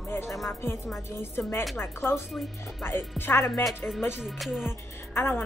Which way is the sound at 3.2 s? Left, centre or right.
Left.